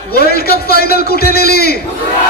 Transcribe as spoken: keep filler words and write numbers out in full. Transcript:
World cup final कुठे नेली?